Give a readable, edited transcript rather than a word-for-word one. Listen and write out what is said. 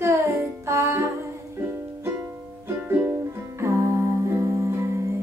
Goodbye. I